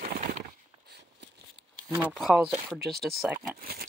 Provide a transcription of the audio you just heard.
I'm going to pause it for just a second.